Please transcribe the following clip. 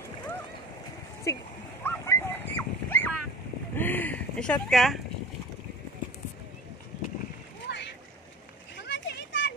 Sige. Shot ka?